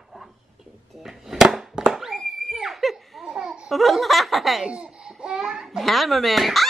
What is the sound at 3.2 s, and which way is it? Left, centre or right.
Babbling, centre.